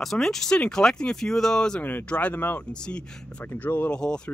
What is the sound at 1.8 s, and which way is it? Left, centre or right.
Speech, left.